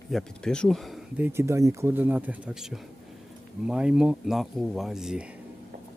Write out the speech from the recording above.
Я підпишу деякі дані координати, так що маємо на увазі.